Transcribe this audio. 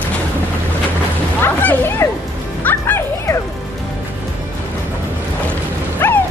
I'm right here. I'm right here.